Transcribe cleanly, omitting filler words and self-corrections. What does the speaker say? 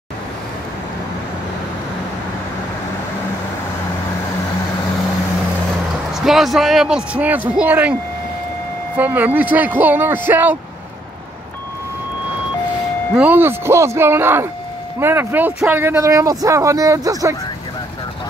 Scarsdale ambulance transporting from a mutual call in Rochelle. You know this call's going on. Manorville trying to get another ambulance out on their district.